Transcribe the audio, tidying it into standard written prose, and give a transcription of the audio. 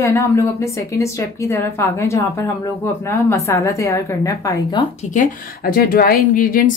है ना, हम लोग अपने सेकंड स्टेप की तरफ आ गए जहाँ पर हम लोग को अपना मसाला तैयार करना है पाई का, ठीक है। अच्छा, ड्राई इंग्रेडिएंट्स।